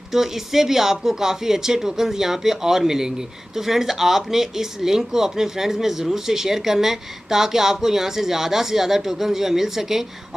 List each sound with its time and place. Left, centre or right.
0.1 s speech: centre